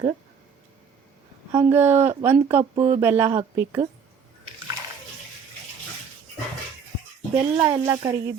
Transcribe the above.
ಹಂಗೆ 1 ಕಪ್ ಬೆಲ್ಲ ಹಾಕ್ಬೇಕು. ಬೆಲ್ಲ ಎಲ್ಲ ಕರಗಿದ.